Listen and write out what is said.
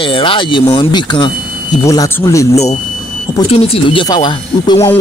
Ẹ̀ ráàyè mọ̀ ń bì kan, ibo la tún lè lọ? Opportunity ló jẹ́ fáwa wípé wọ́n ń.